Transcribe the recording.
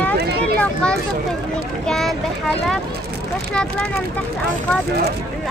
كله قصف اللي كان بحلب، ونحن طلعنا من تحت أنقاض.